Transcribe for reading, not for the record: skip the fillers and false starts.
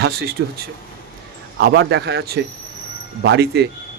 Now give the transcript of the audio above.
সৃষ্টি হচ্ছে। আবার দেখা যাচ্ছে বাড়িতে।